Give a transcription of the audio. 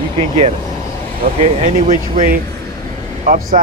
You can get it. Okay, any which way, upside.